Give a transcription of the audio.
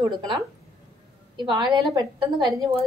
കൊടുക്കണം. ഈ വാഴയില പെട്ടെന്ന് കരിഞ്ഞു പോകുന്ന.